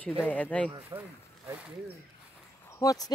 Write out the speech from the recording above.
Too bad. They. What's